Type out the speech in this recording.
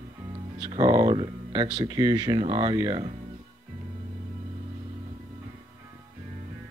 It's called Execution Audio.